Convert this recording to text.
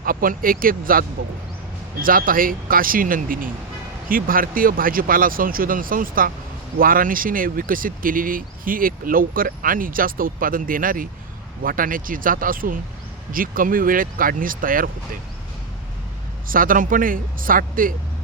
आपण एक एक जात बघू. जात आहे काशी नंदिनी. ही भारतीय भाजीपाला संशोधन संस्था वाराणसीने विकसित केलेली ही एक लवकर आणि जास्त उत्पादन देणारी वाटाण्याची जात असून जी कमी वेळेत काढणीस तयार होते. साधारणपणे 60 ते